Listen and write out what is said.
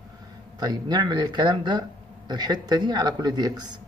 طيب نعمل الكلام ده، الحتة دي على كل dx.